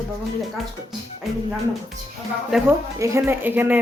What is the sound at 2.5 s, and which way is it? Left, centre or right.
Speech, centre.